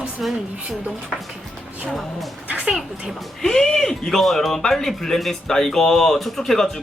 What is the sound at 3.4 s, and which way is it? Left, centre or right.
Speech, centre.